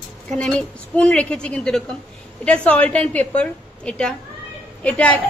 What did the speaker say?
এখানে আমি স্পুন রেখেছি কিন্তু এরকম। এটা salt and paper, এটা।